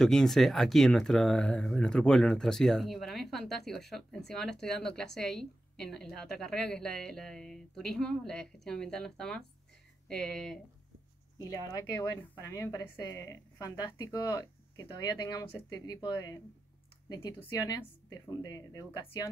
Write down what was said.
XV aquí en nuestro pueblo, en nuestra ciudad? Y para mí es fantástico. Yo encima ahora estoy dando clase ahí, en la otra carrera, que es la de turismo, la de gestión ambiental no está más. Y la verdad que, bueno, para mí me parece fantástico que todavía tengamos este tipo de instituciones de educación.